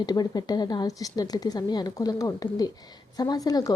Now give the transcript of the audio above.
పెట్టుబడి పెట్టాలని ఆలోచిస్తున్నట్లయితే సమయం అనుకూలంగా ఉంటుంది. సమాజంలో.